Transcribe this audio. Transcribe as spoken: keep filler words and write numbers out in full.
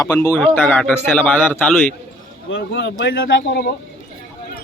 आपण बघू शकता, घाट रस्त्याला बाजार चालू आहे. बैल दाखव रे भाऊ.